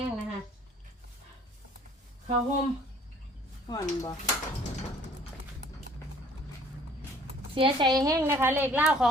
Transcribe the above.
งนะคะ เขาห่ม ห่อนบ่ เสียใจแห้งนะคะ เลขเล่าของ